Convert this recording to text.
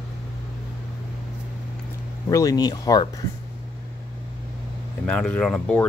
Really neat harp. They mounted it on a board.